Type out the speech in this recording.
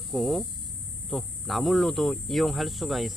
또 나물로도 이용할 수가 있습니다.